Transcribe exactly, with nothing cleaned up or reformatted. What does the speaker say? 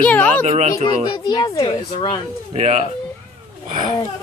Yeah, not the runt of the litter. The others. Is a runt. Yeah. Uh,